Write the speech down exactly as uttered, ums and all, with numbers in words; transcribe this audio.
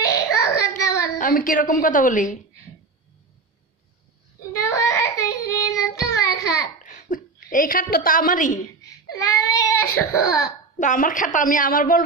কথা বলো। আমি কিরকম কথা বলি? তোমার খাট। এই খাটটা তো আমারই। আমার খাট, আমি আমার বলবো।